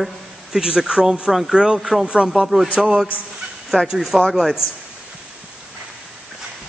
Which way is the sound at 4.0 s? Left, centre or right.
Centre.